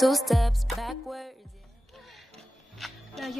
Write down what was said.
Two steps backwards.